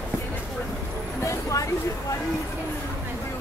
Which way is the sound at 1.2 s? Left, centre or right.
Left.